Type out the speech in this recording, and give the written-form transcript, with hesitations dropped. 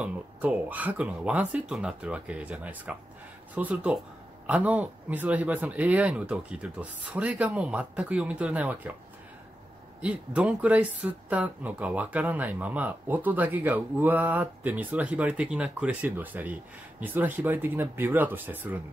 のと吐くのがワンセットになってるわけじゃないですか。そうすると、あの美空ひばりさんの AI の歌を聴いてると、それがもう全く読み取れないわけよ。どんくらい吸ったのかわからないまま、音だけがうわーって美空ひばり的なクレッシェンドをしたり、美空ひばり的なビブラートしたりするん。